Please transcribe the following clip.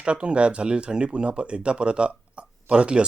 महाराष्ट्रातून गायब झालेली थंडी पुन्हा एकदा परतली.